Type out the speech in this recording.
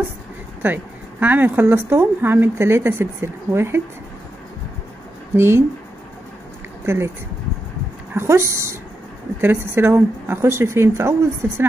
طيب هعمل، خلصتهم، هعمل 3 سلسلة، 1 2 3. هخش التلات سلسلة اهم، هخش فين؟ في أول سلسلة.